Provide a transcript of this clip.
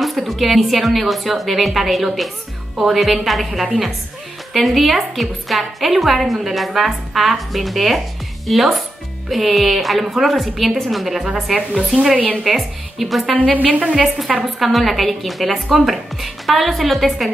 Que tú quieres iniciar un negocio de venta de elotes o de venta de gelatinas. Tendrías que buscar el lugar en donde las vas a vender, a lo mejor los recipientes en donde las vas a hacer, los ingredientes, y pues también tendrías que estar buscando en la calle quien te las compre. Para los elotes tendrías